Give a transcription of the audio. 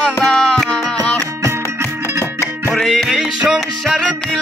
ওরে এই সংসার।